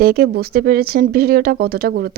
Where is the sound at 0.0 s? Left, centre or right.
Right.